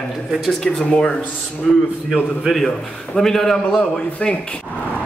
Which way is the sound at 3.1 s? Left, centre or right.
Centre.